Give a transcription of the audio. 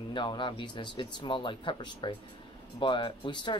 No, not bee's nest. It smelled like pepper spray. But we started.